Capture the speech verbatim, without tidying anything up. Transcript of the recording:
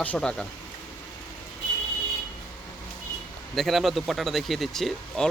পাঁচশো টাকা। দেখেন, আমরা দোপাট্টাটা দেখিয়ে দিচ্ছি। অল।